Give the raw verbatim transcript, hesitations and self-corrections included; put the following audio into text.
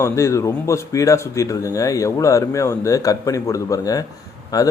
வந்து இது ரொம்ப ஸ்பீடாக சுற்றிட்டு இருக்குங்க. எவ்வளோ அருமையாக வந்து கட் பண்ணி போடுது பாருங்கள். அது.